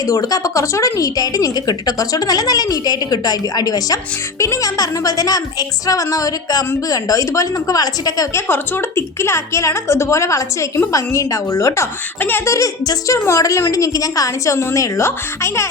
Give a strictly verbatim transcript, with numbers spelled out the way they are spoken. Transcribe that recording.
ചെയ്ത് കൊടുക്കുക. അപ്പോൾ കുറച്ചുകൂടെ നീറ്റായിട്ട് നിങ്ങൾക്ക് കിട്ടും, കുറച്ചുകൂടെ നല്ല നല്ല നീറ്റായിട്ട് കിട്ടും അടി അടിവശം. പിന്നെ ഞാൻ പറഞ്ഞ പോലെ തന്നെ എക്സ്ട്രാ വന്ന ഒരു കമ്പ് കണ്ടോ, ഇതുപോലെ നമുക്ക് വളച്ചിട്ടൊക്കെ വെക്കുക. കുറച്ചുകൂടെ തിക്കിലാക്കിയാലാണ് ഇതുപോലെ വളച്ച് വെക്കുമ്പോൾ ഭംഗി ഉണ്ടാവുള്ളൂ കേട്ടോ. അപ്പം ഞാൻ അതൊരു ജസ്റ്റ് ഒരു മോഡലിന് വേണ്ടി നിങ്ങൾക്ക് ഞാൻ കാണിച്ചു തന്നേ ഉള്ളൂ. അതിന്റെ.